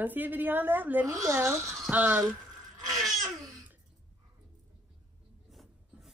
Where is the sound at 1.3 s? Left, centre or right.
Right.